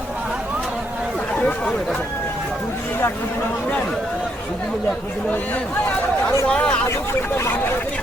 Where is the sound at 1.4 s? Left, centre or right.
Left.